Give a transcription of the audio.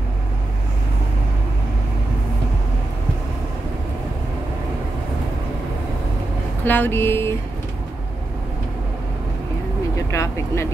Cloudy. Ayan, medyo traffic na.